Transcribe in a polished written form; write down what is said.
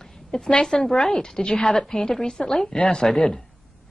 It's nice and bright. Did you have it painted recently? Yes, I did.